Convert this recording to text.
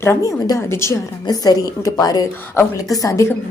ரம்யா வந்து அதிர்ச்சி ஆகிறாங்க. சரி இங்க பாரு, அவங்களுக்கு சந்தேகம்.